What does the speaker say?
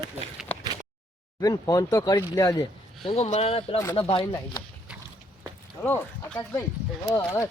બેન, ફોન તો કરી જ લેવા દે, કેમ કે મારા પેલા મને ભાડી નાખી જાય. હલો આકાશભાઈ. હા.